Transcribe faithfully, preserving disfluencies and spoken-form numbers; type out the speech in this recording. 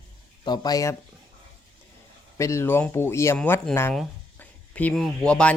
ต่อไปครับ เป็นหลวงปู่เอี่ยมวัดหนัง พิมพ์หัวบาน